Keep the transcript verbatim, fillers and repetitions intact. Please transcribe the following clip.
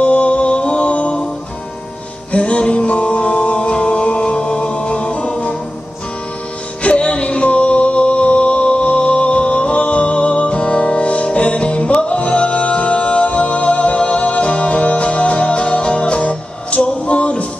Anymore, anymore, anymore. Don't wanna.